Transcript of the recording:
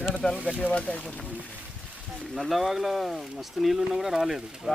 రెండు తలలు గట్టిగా పడితే అయిపోతుంది. నల్లవాగులో మస్తు నీళ్ళు ఉన్నా కూడా రాలేదు.